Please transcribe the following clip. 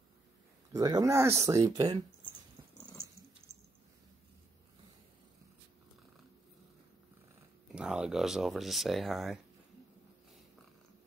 He's like, I'm not sleeping. Nala goes over to say hi.